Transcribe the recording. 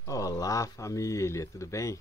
Olá família, tudo bem?